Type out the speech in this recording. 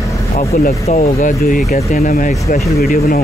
आपको लगता होगा जो ये कहते हैं ना मैं एक स्पेशल वीडियो बनाऊँ।